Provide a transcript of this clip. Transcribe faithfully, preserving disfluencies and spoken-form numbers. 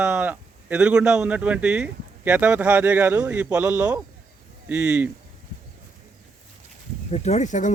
ఎదురుగుండా ఉన్నటువంటి కేతావత్ హార్య గారు ఈ పొలంలో ఈ పెట్టుబడి సగం.